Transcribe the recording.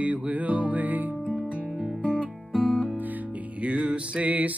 Will wait. You say.